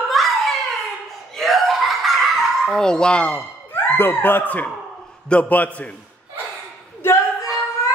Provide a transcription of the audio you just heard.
Oh, wow. The button. The button. Does it work?